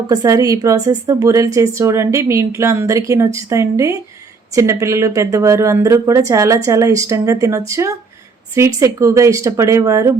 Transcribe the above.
ఒకసారి ఈ ప్రాసెస్తో బూరెలు చేసి చూడండి, మీ ఇంట్లో అందరికీ నచ్చుతాయండి. చిన్నపిల్లలు, పెద్దవారు అందరూ కూడా చాలా చాలా ఇష్టంగా తినొచ్చు. స్వీట్స్ ఎక్కువగా ఇష్టపడేవారు.